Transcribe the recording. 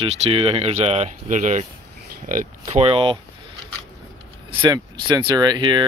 There's two. I think there's a coil sensor right here.